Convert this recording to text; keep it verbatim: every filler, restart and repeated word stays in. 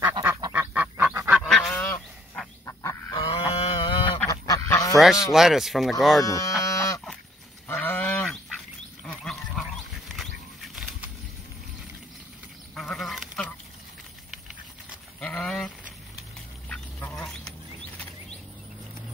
Fresh lettuce from the garden.